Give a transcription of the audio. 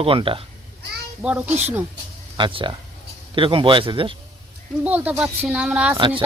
কোনটা? বড় কৃষ্ণ। আচ্ছা, কিরকম বয়স এদের? বলতে পারছি না, আমরা আসিনি। আচ্ছা।